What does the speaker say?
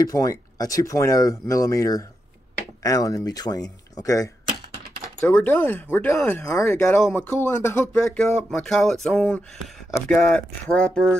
A 2.0 millimeter Allen in between, okay? So we're done. We're done. All right, I got all my coolant hooked back up. My collet's on. I've got proper.